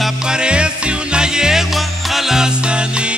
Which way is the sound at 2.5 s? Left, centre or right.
Right.